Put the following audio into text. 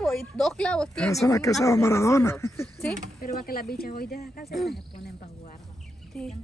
Y dos clavos tiene. Esas son las que usaba Maradona. Sí. Pero va que las bichas hoy de esas calcetas se ponen para jugar. Sí.